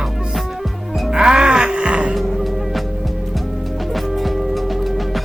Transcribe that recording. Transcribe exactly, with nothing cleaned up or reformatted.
Ah!